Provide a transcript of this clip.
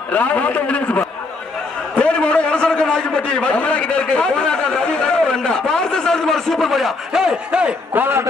மாட்டை விளையாட்டு. தேனி மாவட்டம் அரசரக்க நாயக்கன்பட்டி கோலாட்டம் ரவி வேண்டாம். பார்த்த சாரதி மாடு சூப்பர் மாடியா. ஏய் ஏய். கோலாட்டம்.